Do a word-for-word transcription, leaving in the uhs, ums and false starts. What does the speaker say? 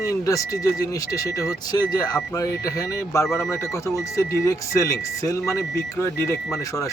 Industry যে জিনিসটা, সেটা হচ্ছে যে আপনার এটা এখানে বারবার আমরা একটা কথা বলতেছি, direct selling. Sell মানে বিক্রয়, ডিরেক্ট মানে সরাসরি।